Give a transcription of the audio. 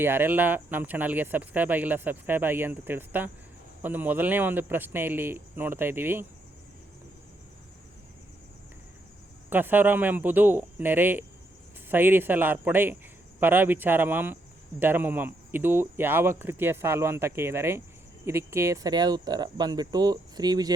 ಯಾರೆಲ್ಲ ನಮ್ಮ ಚಾನಲ್ಗೆ ಸಬ್ಸ್ಕ್ರೈಬ್ ಆಗಿಲ್ಲ, ಸಬ್ಸ್ಕ್ರೈಬ್ ಆಗಿ ಅಂತ ತಿಳಿಸ್ತಾ ಒಂದು ಮೊದಲನೇ ಒಂದು ಪ್ರಶ್ನೆಯಲ್ಲಿ ನೋಡ್ತಾ ಇದ್ದೀವಿ. ಕಸರಮೆಂಬುದು ನೆರೆ ಸೈರಿಸಲಾರ್ಪೊಡೆ ಪರವಿಚಾರಮಂ ಧರ್ಮಮಂ, ಇದು ಯಾವ ಕೃತಿಯ ಸಾಲು ಅಂತ ಕೇಳಿದರೆ ಇದಕ್ಕೆ ಸರಿಯಾದ ಉತ್ತರ ಬಂದ್ಬಿಟ್ಟು ಶ್ರೀ ವಿಜಯ.